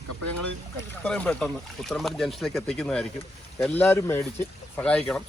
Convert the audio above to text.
കപ്പ ഞങ്ങൾ എത്രയും പെട്ടെന്ന് പുത്തനമ്പലം ജംഗ്ഷനിലേക്ക് എത്തിക്കുന്നതായിരിക്കും. എല്ലാവരും മേടിച്ച് സഹായിക്കണം.